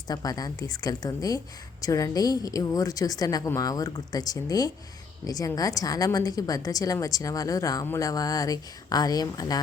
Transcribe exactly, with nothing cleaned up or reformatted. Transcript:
పదాన్ని తీసుకెళ్తుంది. చూడండి, ఈ ఊరు చూస్తే నాకు మా ఊరు గుర్తొచ్చింది. నిజంగా చాలామందికి భద్రాచలం వచ్చిన వాళ్ళు రాముల వారి ఆలయం అలా.